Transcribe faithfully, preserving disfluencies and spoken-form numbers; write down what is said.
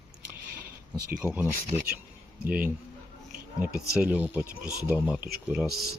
Наскільки вона сидить. Я її не підсилював, потім просто дав маточку. Раз.